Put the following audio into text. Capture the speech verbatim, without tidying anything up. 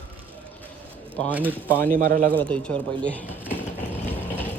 पाणी पाणी मारायला लागलं होतं याच्यावर पहिले.